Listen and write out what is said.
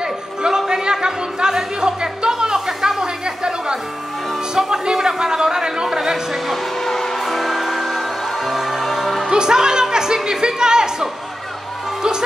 Yo lo tenía que apuntar. Él dijo que todos los que estamos en este lugar somos libres para adorar el nombre del Señor. ¿Tú sabes lo que significa eso? ¿Tú